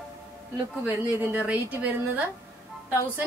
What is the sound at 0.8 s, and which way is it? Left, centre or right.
A woman's voice, centre.